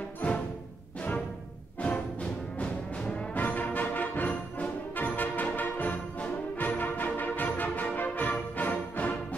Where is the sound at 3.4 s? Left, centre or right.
Left.